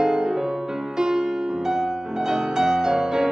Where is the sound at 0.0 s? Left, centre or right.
Right.